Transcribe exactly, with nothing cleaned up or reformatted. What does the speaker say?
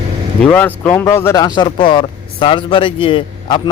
Viewers, Chrome ব্রাউজারে আসার পর সার্চ বারে গিয়ে আপনার।